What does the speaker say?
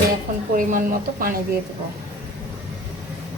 এখন পরিমাণ মতো পানি দিয়ে দেবো।